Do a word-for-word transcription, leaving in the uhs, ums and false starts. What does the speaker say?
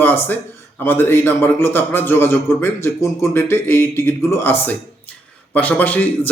আছে। আমাদের এই নাম্বারগুলোতে আপনারা যোগাযোগ করবেন যে কোন কোন ডেটে এই টিকিটগুলো আছে। পাশাপাশি।